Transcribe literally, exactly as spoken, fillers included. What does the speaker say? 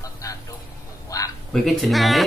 Mengandung uang. Kuwi iki jenengane.